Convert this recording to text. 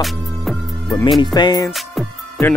But many fans, they're